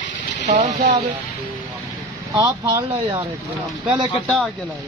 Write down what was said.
खान साहब, आप फाड़ लो यार, एक मिनट, पहले कट्टा आके लाए।